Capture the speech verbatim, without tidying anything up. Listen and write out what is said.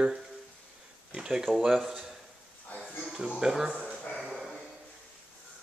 You take a left to a bedroom.